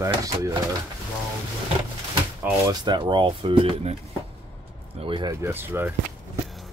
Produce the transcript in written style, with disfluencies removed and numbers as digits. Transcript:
Actually, oh, it's that raw food, isn't it? That we had yesterday. Yeah.